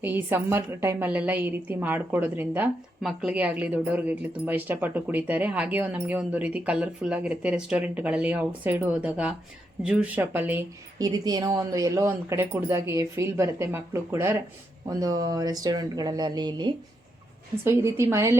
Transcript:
ಈ ಸಮ್ಮರ್ ಟೈಮಲ್ಲೆಲ್ಲ ಈ ರೀತಿ ಮಾಡಿಕೊಡೋದ್ರಿಂದ ಮಕ್ಕಳಿಗೆ ಆಗಲಿ ದೊಡ್ಡವ್ರಿಗಾಗಲಿ ತುಂಬ ಇಷ್ಟಪಟ್ಟು ಕುಡಿತಾರೆ. ಹಾಗೆ ನಮಗೆ ಒಂದು ರೀತಿ ಕಲರ್ಫುಲ್ಲಾಗಿರುತ್ತೆ. ರೆಸ್ಟೋರೆಂಟ್ಗಳಲ್ಲಿ, ಔಟ್ಸೈಡ್ ಹೋದಾಗ, ಜ್ಯೂಸ್ ಶಾಪಲ್ಲಿ ಈ ರೀತಿ ಏನೋ ಒಂದು ಎಲ್ಲೋ ಒಂದು ಕಡೆ ಕುಡ್ದಾಗೆ ಫೀಲ್ ಬರುತ್ತೆ ಮಕ್ಕಳು ಕೂಡ ಒಂದು ರೆಸ್ಟೋರೆಂಟ್ಗಳಲ್ಲಿ ಅಲ್ಲಿ ಇಲ್ಲಿ. ಸೊ ಈ ರೀತಿ ಮನೇಲಿ.